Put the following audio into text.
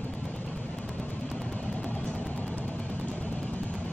(no speech)